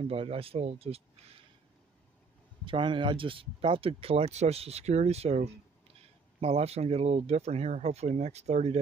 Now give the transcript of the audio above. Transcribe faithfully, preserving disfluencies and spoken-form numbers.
But I still just trying to, I just about to collect Social Security, so my life's gonna get a little different here, hopefully in the next thirty days.